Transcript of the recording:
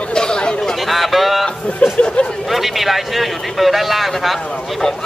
เบอร์ ผู้ที่มีรายชื่ออยู่ที่เบอร์ด้านล่างนะครับ ที่ผม